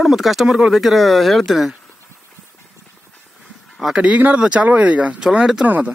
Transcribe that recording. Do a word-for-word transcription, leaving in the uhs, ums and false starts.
ಮತ್ತು ಕಸ್ಟಮರ್ಗಳು ಬೇಕಿದ್ರೆ ಹೇಳ್ತೀನಿ. ಆ ಕಡೆ ಈಗ ನಡ್ದ ಚಾಲು ಆಗಿದೆ, ಈಗ ಚಲೋ ನಡೀತು ನೋಡಿ ಮತ್ತೆ.